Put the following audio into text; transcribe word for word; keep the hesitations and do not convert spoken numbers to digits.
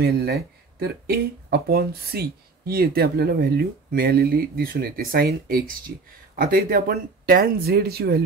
मिळालेला आहे? तर ए अपॉन सी ही येथे आपल्याला व्हॅल्यू मिळालेली दिसून येते साईन एक्सची. आता इथे आपण टॅन झेडची व्हॅल्यू.